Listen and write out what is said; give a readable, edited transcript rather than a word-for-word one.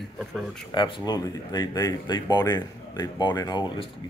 approach. Absolutely. They bought in. They bought in holistically.